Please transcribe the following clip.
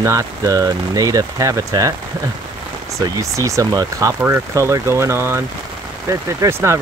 Not the native habitat. So you see some copper color going on. There's not